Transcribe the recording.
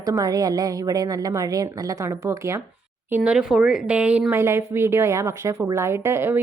മഴയല്ലേ, ഇവിടെ നല്ല മഴയും നല്ല തണുപ്പുമൊക്കെയാണ്. ഇന്നൊരു full day in my life വീഡിയോയാണ്. പക്ഷേ ഫുള്ളായിട്ട്.